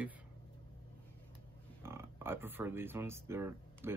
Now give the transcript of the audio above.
I prefer these ones. They